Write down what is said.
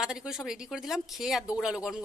তাড়াতাড়ি করে সব রেডি করে দিলাম, খেয়ে আর দৌড়ালো গরম।